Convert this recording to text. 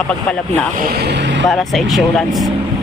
Pagpalab na ako para sa insurance.